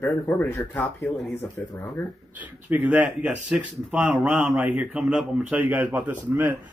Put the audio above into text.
Baron Corbin is your top heel, and he's a fifth rounder. Speaking of that, you got sixth and final round right here coming up. I'm going to tell you guys about this in a minute.